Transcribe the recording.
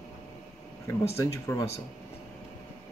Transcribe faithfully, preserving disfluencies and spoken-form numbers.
É bastante informação.